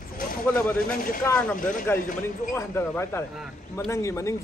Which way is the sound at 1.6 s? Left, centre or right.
Left.